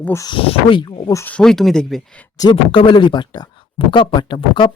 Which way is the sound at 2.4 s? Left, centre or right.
Left.